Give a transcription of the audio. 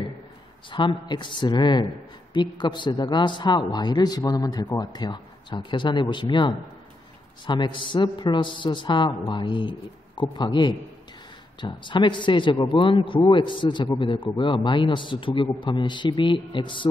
3x를 b 값에다가 4y를 집어넣으면 될 것 같아요. 자, 계산해 보시면 3x 플러스 4y 곱하기, 자, 3x의 제곱은 9x 제곱이 될 거고요. 마이너스 2개 곱하면 12x.